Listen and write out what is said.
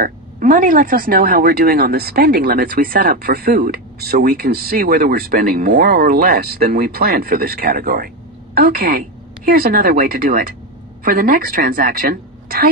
Money lets us know how we're doing on the spending limits we set up for food. So we can see whether we're spending more or less than we planned for this category. Okay, here's another way to do it. For the next transaction, type